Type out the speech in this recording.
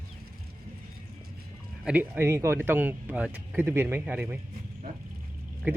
อันนี้ก็ต้องขึ้นทะเบียนไหมอะไรไหม นะ ขึ้น